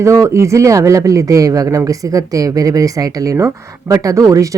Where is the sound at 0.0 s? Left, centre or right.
Right.